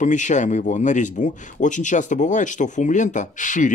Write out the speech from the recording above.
Помещаем его на резьбу. Очень часто бывает, что фум-лента шире.